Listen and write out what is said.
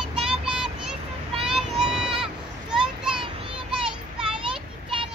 Davlati.